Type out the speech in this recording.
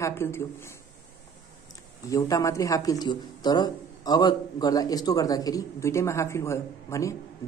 Half fill थियो, एउटा मात्रै हाफ फिल थियो, तर अब गर्दा यस्तो गर्दाखेरि दुइटैमा हाफ फिल भयो भने।